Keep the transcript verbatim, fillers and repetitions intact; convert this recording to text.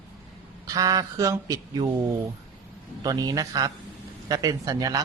ถ้าเครื่องปิดอยู่ ตัวนี้นะครับ จะเป็นสัญลักษณ์